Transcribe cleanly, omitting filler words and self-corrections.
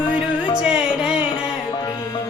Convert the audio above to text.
Guru Charan.